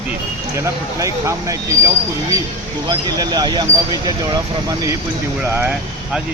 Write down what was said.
त्याला कुठलाही खांब नाही. त्याच्यावर पूर्वी उभा केलेलं आई अंबाबाईच्या देवळाप्रमाणे हे पण देऊळ आहे. आज.